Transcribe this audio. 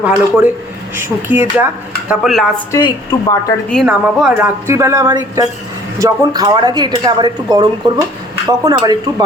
ভালো করে শুকিয়ে যাক, তারপর লাস্টে একটু বাটার দিয়ে নামাবো। আর রাত্রিবেলা আবার একটা যখন খাওয়ার আগে এটাকে আবার একটু গরম করব, তখন আবার একটু।